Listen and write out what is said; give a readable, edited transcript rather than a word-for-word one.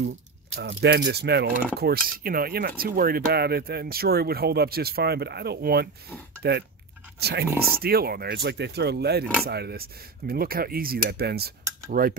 bend this metal. And of course, you know, you're not too worried about it, and sure, it would hold up just fine, but I don't want that Chinese steel on there. It's like they throw lead inside of this. I mean, look how easy that bends right.